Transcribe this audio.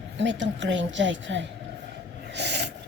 ไม่ต้องเกรงใจใคร